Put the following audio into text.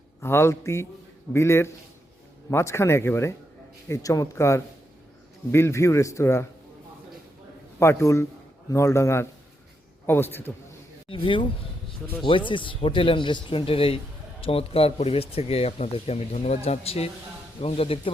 হালতি বিলের মাঝখানে একেবারে এই চমৎকার বিল ভিউ রেস্তোরাঁ পাটুল নলডাঙ্গার অবস্থিত। View Oasis hotel and রেস্টুরেন্টের এই চমৎকার পরিবেশ থেকে আপনাদেরকে আমি ধন্যবাদ জানাচ্ছি এবং যা দেখতে।